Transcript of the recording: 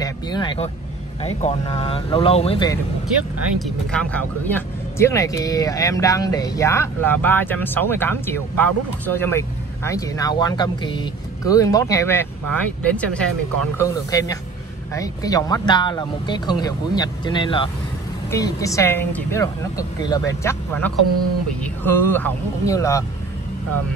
Đẹp như thế này thôi. Đấy, còn lâu lâu mới về được một chiếc. Đấy, anh chị mình tham khảo thử nha. Chiếc này thì em đang để giá là 368 triệu, bao đút hồ sơ cho mình. Đấy, anh chị nào quan tâm thì cứ inbox ngay về. Đấy, đến xem xe mình còn thương lượng thêm nha. Đấy, cái dòng Mazda là một cái thương hiệu của Nhật, cho nên là cái xe anh chị biết rồi, nó cực kỳ là bền chắc và nó không bị hư hỏng cũng như là.